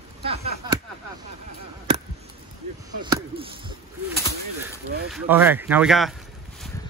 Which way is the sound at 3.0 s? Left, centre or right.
Centre.